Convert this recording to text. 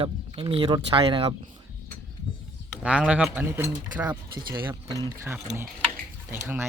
ครับไม่มีรถใช้นะครับ ล้างแล้วครับ อันนี้เป็นคราบเฉยๆครับ เป็นคราบอันนี้ แต่ข้างใน